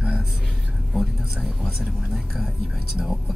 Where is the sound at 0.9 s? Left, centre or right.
Centre.